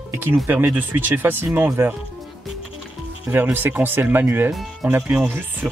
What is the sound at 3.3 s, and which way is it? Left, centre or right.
Speech, right.